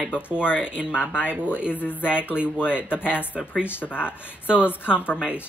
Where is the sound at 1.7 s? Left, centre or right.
Left.